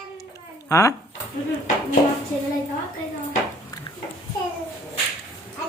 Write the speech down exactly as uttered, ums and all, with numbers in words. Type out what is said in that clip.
ఆ? చెల్లెలు అవుతావా, అక్క అవుతావా?